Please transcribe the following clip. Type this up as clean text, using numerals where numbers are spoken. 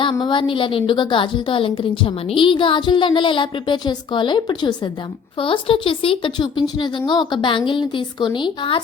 అమ్మవారిని ఇలా నిండుగా గాజులతో అలంకరించామని. ఈ గాజుల దండలు ఎలా ప్రిపేర్ చేసుకోవాలో ఇప్పుడు చూసేద్దాం. ఫస్ట్ వచ్చేసి ఇక్కడ చూపించిన విధంగా ఒక బ్యాంగిల్ ని తీసుకొని స్టార్